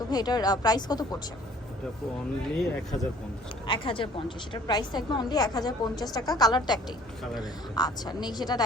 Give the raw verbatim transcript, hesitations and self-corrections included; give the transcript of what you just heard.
তো ভাই, এটার প্রাইস কত পড়ছে? এটা অনলি এক হাজার পঞ্চাশ টাকা। এক হাজার পঞ্চাশ। এটার প্রাইস থাকবে অনলি এক হাজার পঞ্চাশ টাকা। কালার তো একটাই। কালার একটা। আচ্ছা, নেক্সট যেটা।